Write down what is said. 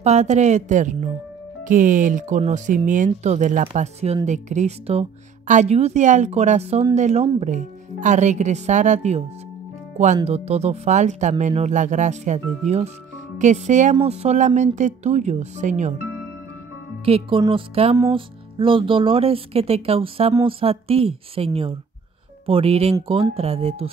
Padre eterno, que el conocimiento de la pasión de Cristo ayude al corazón del hombre a regresar a Dios. Cuando todo falta menos la gracia de Dios, que seamos solamente tuyos, Señor. Que conozcamos los dolores que te causamos a ti, Señor, por ir en contra de tus